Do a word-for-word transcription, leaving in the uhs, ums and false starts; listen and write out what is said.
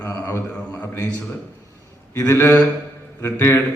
അഭിനയിച്ചത്. ഇതിൽ റിട്ടയേർഡ്.